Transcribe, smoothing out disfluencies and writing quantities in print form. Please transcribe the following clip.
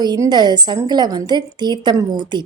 இந்த சங்கில் வந்து தீர்த்தம் ஊற்றி.